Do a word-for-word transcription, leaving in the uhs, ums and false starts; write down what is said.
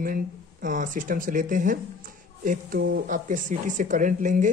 System से लेते हैं। एक तो आपके सीटी से करंट लेंगे।